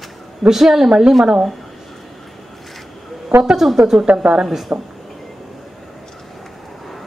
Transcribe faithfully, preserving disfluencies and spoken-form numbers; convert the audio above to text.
విషయాల్ని మళ్ళీ మనం కొత్త చూపుతో చూడటం ప్రారంభిస్తాం.